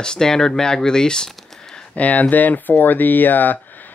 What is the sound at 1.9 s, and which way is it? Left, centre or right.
Speech, left.